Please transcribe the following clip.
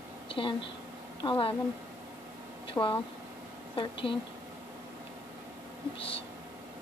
10, 11, 12, 13. Oops.